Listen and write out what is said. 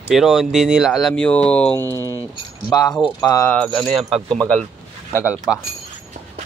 Pero hindi nila alam yung baho pag ano yan, pag tumagal tagal pa.